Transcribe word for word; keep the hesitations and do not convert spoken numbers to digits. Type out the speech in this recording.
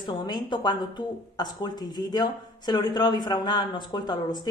Momento, quando tu ascolti il video, se lo ritrovi fra un anno ascoltalo lo stesso.